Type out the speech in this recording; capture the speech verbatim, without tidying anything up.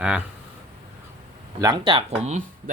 อ่ะ หลังจากผม